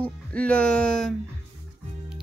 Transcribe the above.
Le...